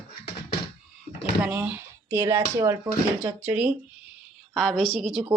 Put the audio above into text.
এখানে তেল আছে অল্প, তেল চচ্চড়ি, আর বেশি কিছু।